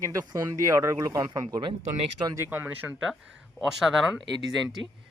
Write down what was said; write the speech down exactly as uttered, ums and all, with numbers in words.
কিন্তু ফোন দিয়ে অর্ডারগুলো কনফার্ম করবেন। তো নেক্সট অন যে কম্বিনেশনটা অসাধারণ এই ডিজাইনটি।